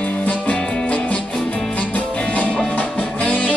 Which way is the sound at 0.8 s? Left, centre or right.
Left.